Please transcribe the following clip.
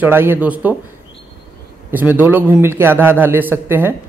चौड़ाई है दोस्तों। इसमें दो लोग भी मिलके आधा आधा ले सकते हैं।